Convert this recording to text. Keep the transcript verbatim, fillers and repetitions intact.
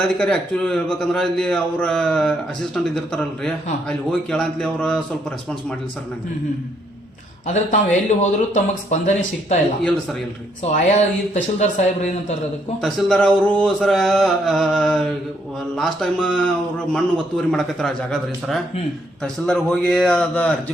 ಅಧಿಕಾರಿ ಆಕ್ಚುಲಿ ಹೇಳ್ಬೇಕಂದ್ರ ಇಲ್ಲಿ ಅವ್ರ ಅಸಿಸ್ಟೆಂಟ್ ಇದ್ದಿರ್ತಾರಲ್ರಿ, ಅಲ್ಲಿ ಹೋಗಿ ಕೇಳಂತ್ಲಿ ಅವ್ರ ಸ್ವಲ್ಪ ರೆಸ್ಪಾನ್ಸ್ ಮಾಡಿಲ್ಲ ಸರ್ ನಂಗೆ. ಹ್ಮ್ ಹ್ಮ್ ಅಂದ್ರೆ ತಾವು ಎಲ್ಲಿ ಹೋದ್ರು ತಮಗ್ ಸ್ಪಂದನೆ ಸಿಗ್ತಾ ಇಲ್ಲ? ಇಲ್ರಿ ಸರ್, ಇಲ್ರಿ. ಸೊ ಆಯಾ ಈ ತಹಶೀಲ್ದಾರ್ ಸಾಹೇಬ್ರು ಏನಂತಾರ ಅದಕ್ಕೂ? ತಹಸೀಲ್ದಾರ್ ಅವರು sir, last time ಅವ್ರು ಮಣ್ಣು ಒತ್ತುವರಿ ಮಾಡಕತ್ತಾರ ಆ ಜಾಗದ್ರಿ ಸರ್. ಹ್ಮ್ ತಹಸೀಲ್ದಾರ್ ಹೋಗಿ ಅದ ಅರ್ಜಿ.